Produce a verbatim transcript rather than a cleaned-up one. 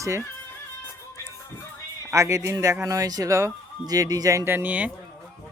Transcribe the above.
আগের দিন দেখানো হয়েছিল যে ডিজাইনটা নিয়ে।